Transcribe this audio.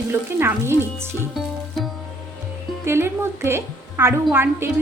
এগুলোকে নামিয়ে নিচ্ছি। তেলের মধ্যে আরও 1 টেবিল